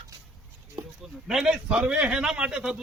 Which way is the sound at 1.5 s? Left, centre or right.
Centre.